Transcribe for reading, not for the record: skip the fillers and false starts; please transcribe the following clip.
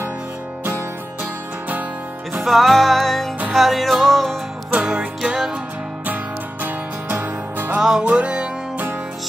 If I had it over again, I wouldn't.